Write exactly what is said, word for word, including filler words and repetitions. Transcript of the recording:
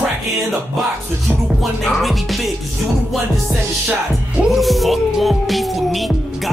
Crack in the box, but you the one they really pick, 'cause you the one that send the shots. Who the fuck want beef with me? Got